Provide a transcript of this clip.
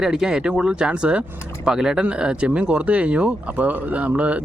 അടിക്കാൻ ഏറ്റവും കൂടുതൽ ചാൻസ്. പകലേട്ടൻ ചെമ്മീൻ കോർത്ത് കഴിഞ്ഞു. അപ്പോൾ നമ്മൾ